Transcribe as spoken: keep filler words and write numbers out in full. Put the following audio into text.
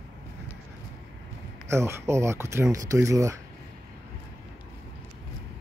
Evo, ovako trenutno to izgleda.